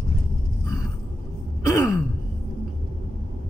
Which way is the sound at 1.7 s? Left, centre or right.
Centre.